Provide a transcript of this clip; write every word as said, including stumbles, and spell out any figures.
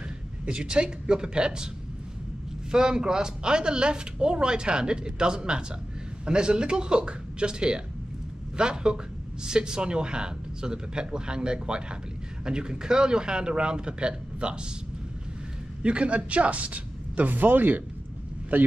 Is you take your pipette, firm grasp, either left or right-handed, it doesn't matter. And there's a little hook just here. That hook sits on your hand, so the pipette will hang there quite happily. And you can curl your hand around the pipette thus. You can adjust the volume that you